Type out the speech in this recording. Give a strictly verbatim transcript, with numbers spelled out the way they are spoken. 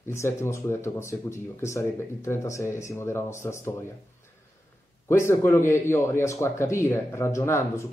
il settimo scudetto consecutivo, che sarebbe il trentaseiesimo della nostra storia. Questo è quello che io riesco a capire ragionando su